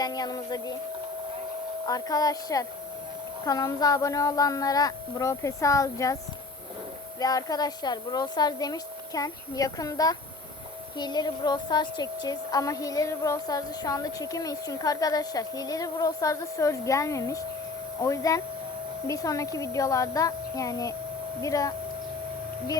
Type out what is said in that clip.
Yanımızda değil. Arkadaşlar, kanalımıza abone olanlara Brawl Pass'i alacağız. Ve arkadaşlar, Brawl Stars demişken yakında Hileli Brawl Stars çekeceğiz. Ama Hileli Brawl Stars'ı şu anda çekemeyiz. Çünkü arkadaşlar, Hileli Brawl Stars'da Surge gelmemiş. O yüzden bir sonraki videolarda yani bir